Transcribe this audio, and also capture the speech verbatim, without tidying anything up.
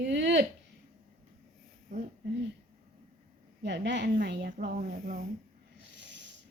ยืด อุ๊ยอยากได้อันใหม่อยากลองอยากลอง